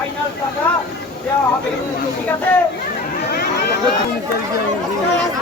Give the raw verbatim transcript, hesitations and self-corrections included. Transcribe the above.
Final টাকা দেওয়া হবে, ঠিক আছে?